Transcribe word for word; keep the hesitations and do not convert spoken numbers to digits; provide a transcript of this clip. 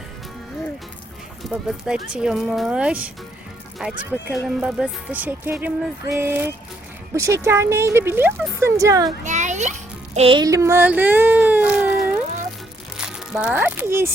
Babası açıyormuş. Aç bakalım babası şekerimizi. Bu şeker neyli biliyor musun Can? Nerede? Elmalı. Bak.